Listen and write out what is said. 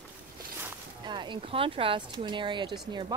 In contrast to an area just nearby.